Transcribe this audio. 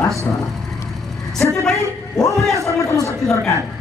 ହେଲା। ସେଥିପାଇଁ କୋଉ ଭଳିଆ ସଂଗଠନ ଶକ୍ତି ଦରକାର?